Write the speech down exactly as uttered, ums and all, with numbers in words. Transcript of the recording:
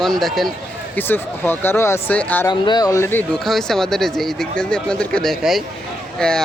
দেখেন কিছু হকারও আছে। আর আমরা অলরেডি ঢোকা হয়েছে আমাদের এই যে এই দিক দিয়ে যদি আপনাদেরকে দেখাই।